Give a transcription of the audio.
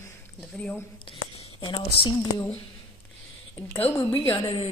the video, and I'll see you in.